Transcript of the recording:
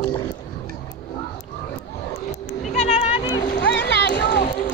Hindi ka na, Rani. Ay, ang layo.